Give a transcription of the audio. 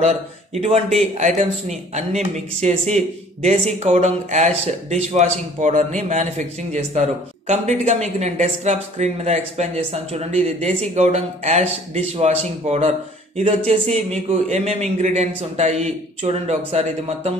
ఇటువంటి ఐటమ్స్ని అన్ని మిక్స్ చేసి దేశీ cow dung ash dish washing పౌడర్ని మ్యానుఫ్యాక్చరింగ్ చేస్తారు. కంప్లీట్గా మీకు నేను డెస్క్టాప్ స్క్రీన్ మీద ఎక్స్ప్లెయిన్ చేస్తాను చూడండి. ఇది దేశీ cow dung ash dish washing powder. ఇది వచ్చేసి మీకు ఏమేమి ఇంగ్రీడియంట్స్ ఉంటాయి చూడండి ఒకసారి. ఇది మొత్తం.